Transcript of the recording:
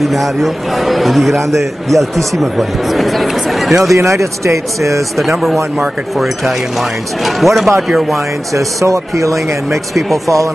E di altissima qualità. The United States is the number one market for Italian wines. What about your wines is so appealing and makes people fall in